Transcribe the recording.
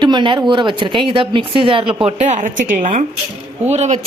8 மணி நேரம் ஊற வச்சுருக்கேன். இதை மிக்ஸி ஜாரில் போட்டு அரைச்சிக்கலாம். ஊற வச்சு.